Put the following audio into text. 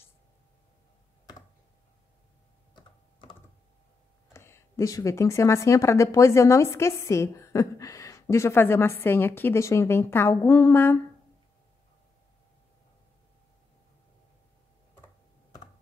Deixa eu ver, tem que ser uma senha pra depois eu não esquecer. Deixa eu fazer uma senha aqui, deixa eu inventar alguma.